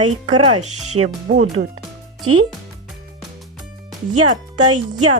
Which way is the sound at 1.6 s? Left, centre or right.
Right.